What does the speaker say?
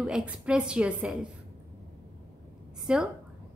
To express yourself. So,